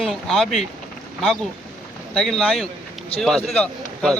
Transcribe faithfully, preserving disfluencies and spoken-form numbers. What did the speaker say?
ఆపి మాకు తగిన న్యాయం చేయవలసిందిగా.